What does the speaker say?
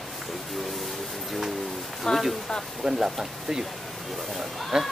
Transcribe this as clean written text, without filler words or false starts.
7. 7. 7. Mantap. Bukan 8, 7. Hah?